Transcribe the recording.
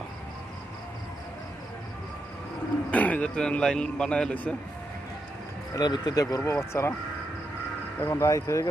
এই যে train line বানায় লইছে, এটার ভিতর দিয়ে ঘুরবো বাচ্চারা। এখন রাত হয়ে গেছে।